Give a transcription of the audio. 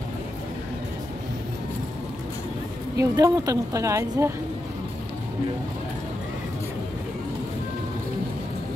Ya udah muter-muter aja.